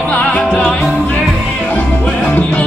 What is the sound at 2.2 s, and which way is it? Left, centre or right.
Music, left.